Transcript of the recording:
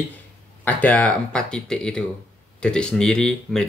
Ada 4 titik itu, detik sendiri, menit.